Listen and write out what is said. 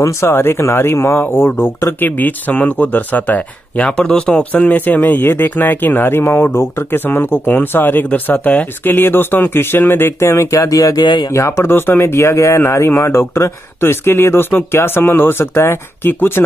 कौन सा आरेख नारी माँ और डॉक्टर के बीच संबंध को दर्शाता है। यहाँ पर दोस्तों ऑप्शन में से हमें ये देखना है कि नारी माँ और डॉक्टर के संबंध को कौन सा आरेख दर्शाता है। इसके लिए दोस्तों हम क्वेश्चन में देखते हैं हमें क्या दिया गया है। यहाँ पर दोस्तों हमें दिया गया है नारी माँ डॉक्टर। तो इसके लिए दोस्तों क्या संबंध हो सकता है कि कुछ